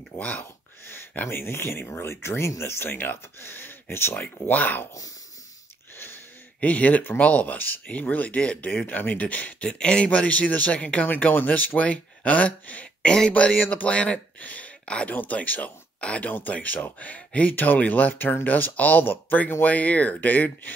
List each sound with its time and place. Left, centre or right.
0.4 s speech: left
6.6 s speech: left